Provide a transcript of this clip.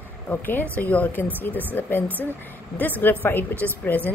Okay, so you all can see this is a pencil. This graphite which is present.